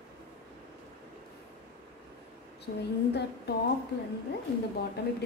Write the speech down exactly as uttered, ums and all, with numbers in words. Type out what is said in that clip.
So இந்த டாப்லேருந்து இந்த bottom இப்படி.